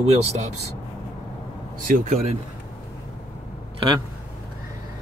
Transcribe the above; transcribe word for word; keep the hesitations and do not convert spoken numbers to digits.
Wheel stops, seal coated. Okay.